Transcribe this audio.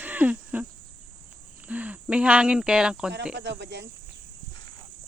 May hangin kaya lang konti. Meron pa daw ba dyan?